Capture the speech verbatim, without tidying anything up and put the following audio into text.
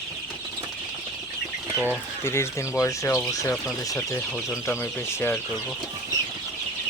তো তিরিশ দিন বয়সে অবশ্যই আপনাদের সাথে ওজনটা মেপে শেয়ার করব।